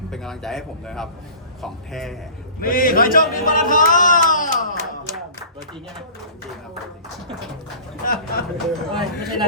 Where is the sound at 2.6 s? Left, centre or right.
Left.